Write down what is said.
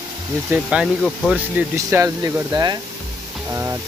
यो चाहिँ पानीको फोर्सले डिस्चार्जले गर्दा।